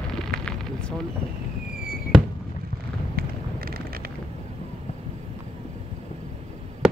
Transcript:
El sol.